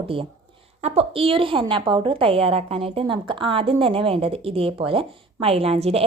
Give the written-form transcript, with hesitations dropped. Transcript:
ചെയ്യാം. അപ്പോൾ ഈ ഒരു ഹെന്ന പൗഡർ തയ്യാറാക്കാനായിട്ട് നമുക്ക് ആദ്യം തന്നെ വേണ്ടത് ഇതേപോലെ മൈലാഞ്ചിയുടെ